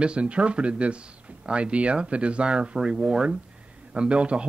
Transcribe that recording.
Misinterpreted this idea, the desire for reward, and built a